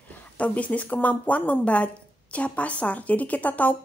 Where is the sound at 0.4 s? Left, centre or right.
Centre.